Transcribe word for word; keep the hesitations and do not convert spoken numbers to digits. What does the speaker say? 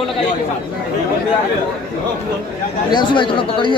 प्रियांशु भाई थोड़ा पकड़िए।